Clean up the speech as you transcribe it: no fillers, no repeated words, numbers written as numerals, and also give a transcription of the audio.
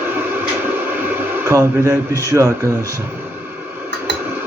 Kahveler pişiyor arkadaşlar.